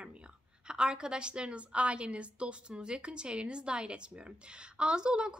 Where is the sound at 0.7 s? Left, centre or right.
Right.